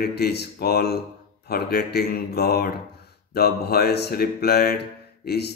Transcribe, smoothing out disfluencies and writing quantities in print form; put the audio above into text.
It is called forgetting God. The voice replied, Is